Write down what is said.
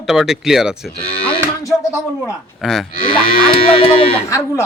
বাটি ক্লিয়ার আছে এটা। আমি মাংসের কথা বলবো না, হ্যাঁ। এই হাড়গুলার কথা বলবো, হাড়গুলা।